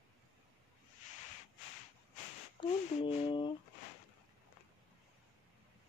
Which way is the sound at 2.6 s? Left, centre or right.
Centre.